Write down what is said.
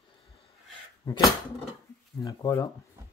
Ok. On a quoi là?